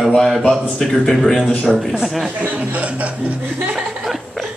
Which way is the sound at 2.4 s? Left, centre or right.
Right.